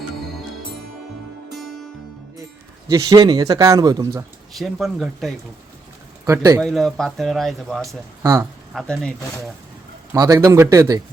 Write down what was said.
जे शेण आहे याचा काय अनुभव आहे तुमचा? शेण पण घट्ट आहे खूप. घट्ट आहे. पहिलं पातळ राहायचं बा असं. आता नाही तसं. मग आता एकदम घट्ट येतंय.